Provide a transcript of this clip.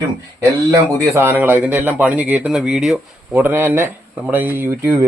എല്ലാം പുതിയ സാധനങ്ങളാണ്. ഇതിന്റെ എല്ലാം പണിഞ്ഞ് കയറ്റുന്ന വീഡിയോ ഉടനെ തന്നെ നമ്മുടെ ഈ യൂട്യൂബ്.